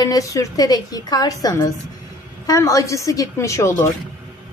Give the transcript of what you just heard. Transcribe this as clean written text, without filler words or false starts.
Sürterek yıkarsanız hem acısı gitmiş olur.